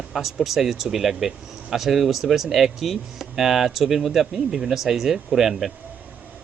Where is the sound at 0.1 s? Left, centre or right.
Centre.